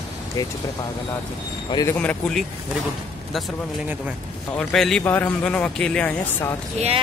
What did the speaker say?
ये चुप रहे पागल आदमी। और ये देखो मेरा कुली, वेरी गुड, 10 रुपये मिलेंगे तुम्हें। और पहली बार हम दोनों अकेले आए हैं साथ।